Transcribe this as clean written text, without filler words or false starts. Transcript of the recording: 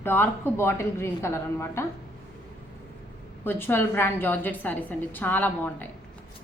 Dark bottle green colour అనమాట. Ujjwal brand georgette saris అండి, చాలా బాగుంటాయి.